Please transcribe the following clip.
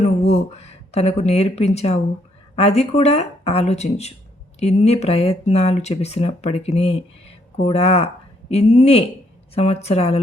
నువ్వు తనకు నేర్పించావు, అది కూడా ఆలోచించు. ఇన్ని ప్రయత్నాలు చేసినప్పటికీ కూడా ఇన్ని సంవత్సరాలలో.